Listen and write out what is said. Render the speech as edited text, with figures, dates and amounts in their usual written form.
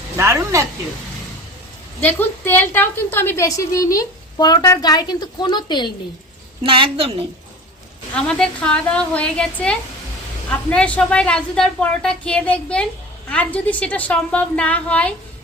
দারুণ লাগছে। দেখুন তেলটাও কিন্তু আমি বেশি দিইনি, পরোটার গায়ে কিন্তু কোনো তেল নেই। না, একদম নেই। আমাদের খাওয়া দাওয়া হয়ে গেছে। আপনারা সবাই রাজুদার পরোটা খেয়ে দেখবেন। আর যদি সেটা সম্ভব না হয়